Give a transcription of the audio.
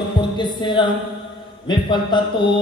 ¿Por qué será? Me falta todo.